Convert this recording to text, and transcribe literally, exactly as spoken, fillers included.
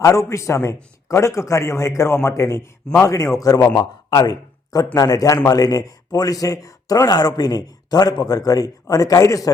આરોપી સામે કડક કાર્યવાહી કરવા માટેની માગણીઓ કરવામાં આવી. ઘટનાને ધ્યાનમાં લઈને પોલીસે ત્રણ આરોપીની ધરપકડ કરી અને કાયદેસર.